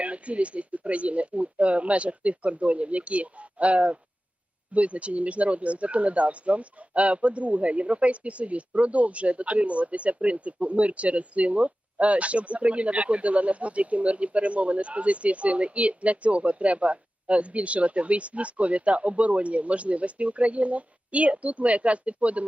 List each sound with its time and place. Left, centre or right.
0.0 s speech: right